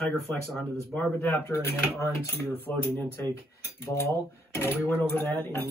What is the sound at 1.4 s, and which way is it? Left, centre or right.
Speech, left.